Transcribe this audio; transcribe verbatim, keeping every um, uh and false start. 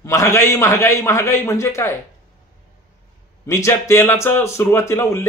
महागाई, महागाई, महागाई म्हणजे काय? मी ज्या तेलाचा सुरुवातीला उल्लेख